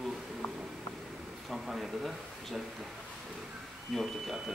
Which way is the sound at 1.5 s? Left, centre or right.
Centre.